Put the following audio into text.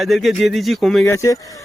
এদেরকে দিয়ে দিয়েছি, কমে গেছে।